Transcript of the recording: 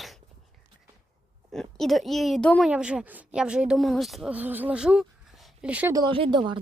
І дома я вже і дома розложу, рішив доложити до Варди.